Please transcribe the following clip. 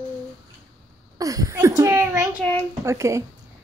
My turn, my turn. Okay.